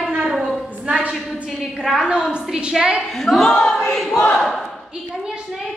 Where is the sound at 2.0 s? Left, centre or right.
Centre.